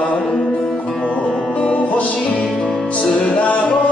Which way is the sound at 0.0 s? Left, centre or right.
Left.